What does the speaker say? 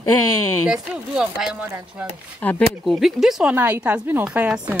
Eh. They still do on fire more than 2 hours. I beg go. This one now, it has been on fire since.